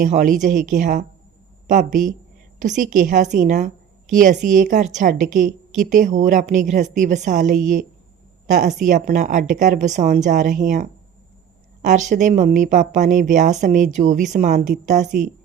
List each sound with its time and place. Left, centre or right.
0.0 s speech: right
11.9 s speech: right